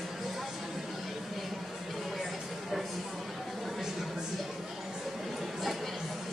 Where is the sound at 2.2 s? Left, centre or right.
Centre.